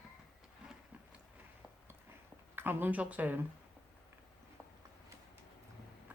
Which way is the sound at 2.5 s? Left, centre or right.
Right.